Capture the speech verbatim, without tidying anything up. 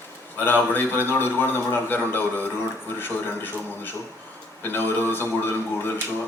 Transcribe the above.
അല്ല, അവിടെ ഈ പറയുന്ന പോലെ ഒരുപാട് നമ്മുടെ ആൾക്കാരുണ്ടാവുമല്ലോ. ഒരു ഒരു ഷോ, രണ്ട് ഷോ, മൂന്ന് ഷോ, പിന്നെ ഓരോ ദിവസം കൂടുതലും കൂടുതൽ ഷോ.